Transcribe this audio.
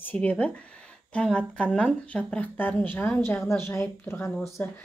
Себебі таң атқаннан жапырақтарын жан-жағына жайып тұрған осы.